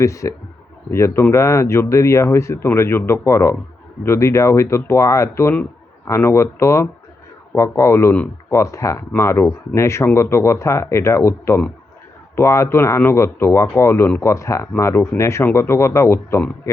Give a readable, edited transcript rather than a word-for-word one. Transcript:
দিচ্ছে যে তোমরা যুদ্ধের ইয়া হয়েছে, তোমরা যুদ্ধ করো। যদি দেওয়া হইতো তোয়াতুন আনুগত্য, ওয়া কওলুন কথা, মারুফ ন্যায়সঙ্গত কথা, এটা উত্তম। তোয়াতুন আনুগত্য, ওয়া কওলুন কথা, মারুফ ন্যায়সঙ্গত কথা উত্তম।